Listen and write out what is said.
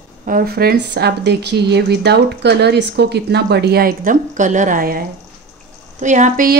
और फ्रेंड्स आप देखिए ये विदाउट कलर इसको कितना बढ़िया एकदम कलर आया है। तो यहाँ पे ये।